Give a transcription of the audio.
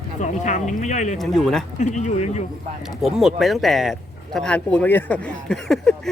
สองชามยังไม่ย่อยเลย ยังอยู่นะ ยังอยู่ยังอยู่ ผมหมดไปตั้งแต่สะพานปูนเมื่อกี้